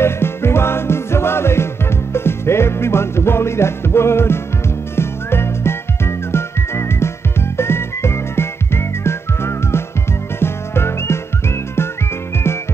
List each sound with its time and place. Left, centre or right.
0.0 s music: left
4.9 s whistling: left
10.4 s music: left